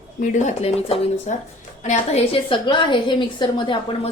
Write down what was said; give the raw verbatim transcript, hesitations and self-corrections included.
मीठ घातलंय मी चवीनुसार. आणि आता हे जे सगळं आहे हे मिक्सरमध्ये आपण.